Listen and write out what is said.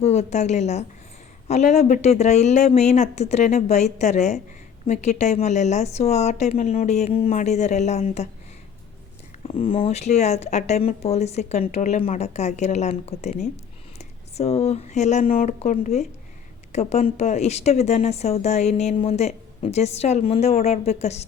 ಗೊತ್ತಾಗಲಿಲ್ಲ. ಅಲ್ಲೆಲ್ಲ ಬಿಟ್ಟಿದ್ರ. ಇಲ್ಲೇ ಮೇಯ್ನ್ ಹತ್ತಿದ್ರೇ ಬೈತಾರೆ ಮಿಕ್ಕಿ ಟೈಮಲ್ಲೆಲ್ಲ. ಸೊ ಆ ಟೈಮಲ್ಲಿ ನೋಡಿ ಹೆಂಗೆ ಮಾಡಿದಾರೆಲ್ಲ ಅಂತ. ಮೋಸ್ಟ್ಲಿ ಆ ಟೈಮಲ್ಲಿ ಪೊಲೀಸಿಗೆ ಕಂಟ್ರೋಲೇ ಮಾಡೋಕ್ಕಾಗಿರಲ್ಲ ಅನ್ಕೋತೀನಿ. ಸೊ ಎಲ್ಲ ನೋಡ್ಕೊಂಡ್ವಿ. ಕಬ್ಬನ್ ಇಷ್ಟೇ ವಿಧಾನಸೌಧ. ಇನ್ನೇನು ಮುಂದೆ ಜಸ್ಟ್ ಅಲ್ಲಿ ಮುಂದೆ ಓಡಾಡಬೇಕಷ್ಟೆ.